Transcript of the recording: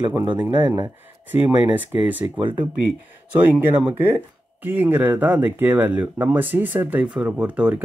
கொண்டு வந்தீங்கன்னா என்ன? C minus K is equal to P. So இங்கே நமக்கு கீங்கிறது தான் அந்த கே வேல்யூ. நம்ம சீசர் சைஃபரை பொறுத்த வரைக்கும்.